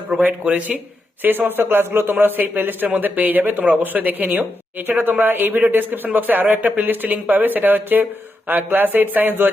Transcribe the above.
Provide করেছি। সেই সমস্ত ক্লাসগুলো তোমরা সেই প্লেলিস্টের মধ্যে পেয়ে যাবে, তোমরা অবশ্যই দেখে নিও। এছাড়া তোমরা এই ভিডিও ডেসক্রিপশন বক্সে আরো একটা প্লেলিস্ট লিঙ্ক পাবে, সেটা হচ্ছে ক্লাস 8 সায়েন্স।